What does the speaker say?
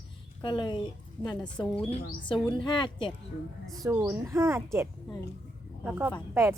ก็เลยนั่นน่ะ0057 057 แล้วก็ ความฝัน 8